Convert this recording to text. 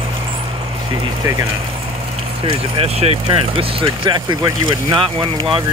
See, he's taking a series of S-shaped turns. This is exactly what you would not want a logger